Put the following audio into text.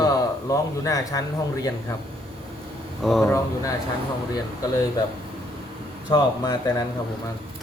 ก็ร้องอยู่หน้าชั้นห้องเรียนครับ อ๋อ ก็ร้องอยู่หน้าชั้นห้องเรียนก็เลยแบบชอบมาแต่นั้นครับผม.